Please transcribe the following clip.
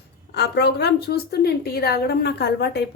ఆ ప్రోగ్రామ్ చూస్తూ నేను టీ తాగడం నాకు అలవాటు అయిపోయింది.